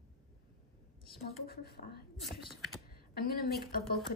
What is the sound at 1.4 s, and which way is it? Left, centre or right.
Speech, left.